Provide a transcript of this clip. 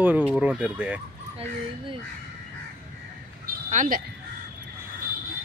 ஒரு உருவம் தெரியுது. அது இது ஆந்தை.